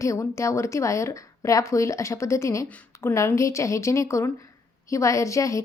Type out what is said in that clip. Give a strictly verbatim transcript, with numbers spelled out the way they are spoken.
ठेवून त्यावरती wire rap होईल अशा पद्धतीने गुंडाळून घ्यायची आहे, जेणेकरून ही वायर जी आहे.